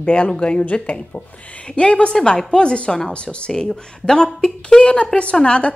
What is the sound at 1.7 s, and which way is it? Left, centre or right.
A woman's voice, left.